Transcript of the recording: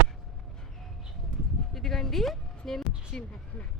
ఇదిగోండి, నేను చిన్న.